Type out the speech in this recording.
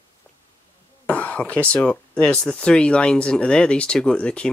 Okay, so there's the three lines into there. These two go to the